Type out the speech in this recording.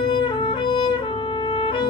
(no speech)